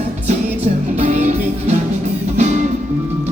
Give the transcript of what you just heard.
ที่เธอไม่มีใคร